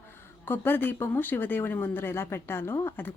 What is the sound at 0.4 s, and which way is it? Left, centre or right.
A woman's voice, left.